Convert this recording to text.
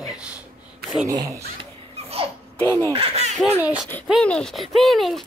Finish. Finish. Finish. Finish. Finish.